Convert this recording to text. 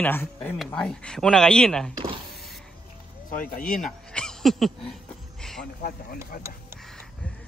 Es mi mai. Una gallina. Soy gallina. ¿Dónde falta? ¿Dónde falta?